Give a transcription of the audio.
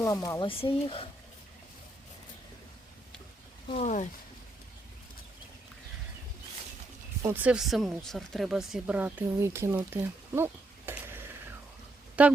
Ламалося їх. Ой. Оце все мусор треба зібрати, викинути. Ну, так.